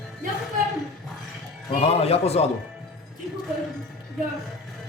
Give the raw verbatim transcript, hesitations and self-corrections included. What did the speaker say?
Я попереду. Ага, а я позаду. Ти попереду. Я.